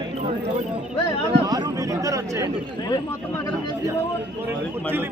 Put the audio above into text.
వారు మీరిద్దరు వచ్చేయండి. కుర్చీలు.